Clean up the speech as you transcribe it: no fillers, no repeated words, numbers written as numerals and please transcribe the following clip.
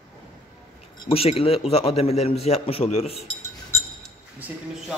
Bu şekilde uzatma demirlerimizi yapmış oluyoruz. Bisikletimiz şu an